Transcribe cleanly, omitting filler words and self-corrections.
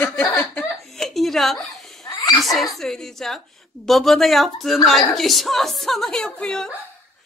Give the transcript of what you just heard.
Hira, bir şey söyleyeceğim. Babana yaptığın halbuki şu an sana yapıyor.